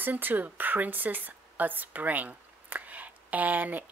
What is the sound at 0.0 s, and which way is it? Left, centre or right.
Speech, right.